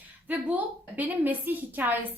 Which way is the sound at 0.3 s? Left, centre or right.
Right.